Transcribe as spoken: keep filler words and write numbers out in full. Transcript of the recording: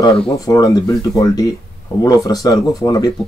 இருக்கும். ஃபோனோட அந்த பில்ட் குவாலிட்டி அவ்வளோ ஃப்ரெஷ்ஷாக இருக்கும். ஃபோன் அப்படியே.